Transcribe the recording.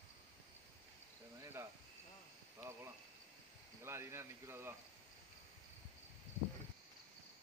சரி மணிடா, வா போகலாம். இங்கெல்லாம் அதிக நேரம் நிற்கிறோம். அதுதான்.